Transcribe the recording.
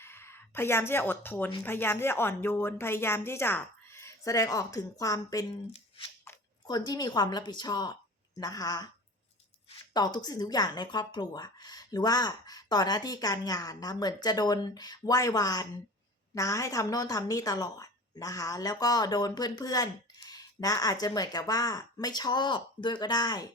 พยายามที่จะอดทน พยายามที่จะอ่อนโยน พยายามที่จะ แสดงออกถึงความเป็น คนที่มีความรับผิดชอบนะคะ ต่อทุกสิ่งทุกอย่างในครอบครัว หรือว่าต่อหน้าที่การงานนะ เหมือนจะโดนไหว้วาน นะให้ทำโน่นทำนี่ตลอดนะคะ แล้วก็โดนเพื่อนๆ นะอาจจะเหมือนกับว่าไม่ชอบด้วยก็ได้